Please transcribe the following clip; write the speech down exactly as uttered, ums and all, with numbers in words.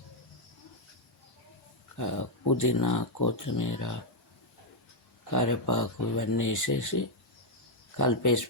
పుదీనా, కొత్తిమీర, కరివేపాకు ఇవన్నీ వేసేసి కలిపేసి.